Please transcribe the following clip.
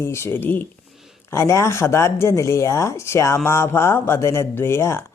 ഈശ്വരി. അനാഹതാബ്ജനിലയ ശ്യാമാഭാ വദനദ്വയ.